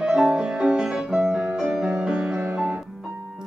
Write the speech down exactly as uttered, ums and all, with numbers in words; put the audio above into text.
(no speech)